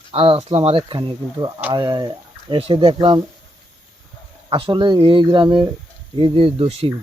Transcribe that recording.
আসলাম আরেকখানে, কিন্তু এসে দেখলাম আসলে এই গ্রামের এই যে দোষী।